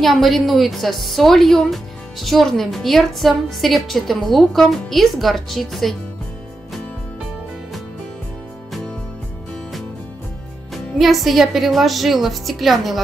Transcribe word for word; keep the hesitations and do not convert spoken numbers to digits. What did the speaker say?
Меня маринуется с солью, с черным перцем, с репчатым луком и с горчицей. Мясо я переложила в стеклянный